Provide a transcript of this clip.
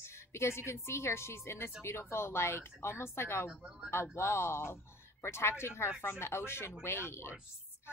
Because you can see here, she's in this beautiful, like, almost like a wall protecting her from the ocean waves.